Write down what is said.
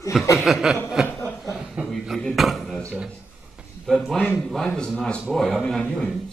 We did back in those days. But Wayne was a nice boy. I mean, I knew him.